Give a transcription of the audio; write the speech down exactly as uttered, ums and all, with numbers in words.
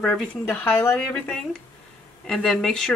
Everything to highlight everything, and then make sure.